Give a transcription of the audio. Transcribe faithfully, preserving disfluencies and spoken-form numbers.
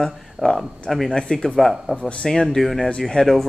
Um, I mean, I think of a, of a sand dune as you head over.